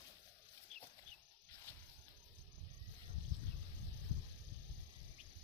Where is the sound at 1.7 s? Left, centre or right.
Centre.